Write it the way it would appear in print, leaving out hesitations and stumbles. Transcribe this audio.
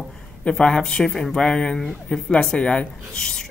If I have shift invariant, if let's say I